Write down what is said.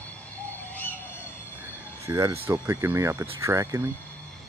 See, that is still picking me up. It's tracking me.